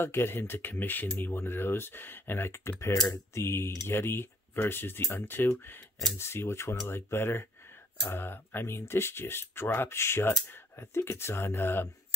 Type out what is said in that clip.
I'll get him to commission me one of those, and I could compare the Yeti versus the Untu and see which one I like better. I mean, this just drops shut. I think it's on.